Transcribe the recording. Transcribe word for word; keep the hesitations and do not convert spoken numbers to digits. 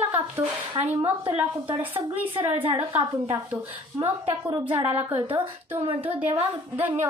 कापतो आणि मग तो लाकूड तोड्या सगळी सरळ झाडं कापून टाकतो. मग त्या कुरूप झाडाला कळतं, तो म्हणतो, देवा धन्यवाद.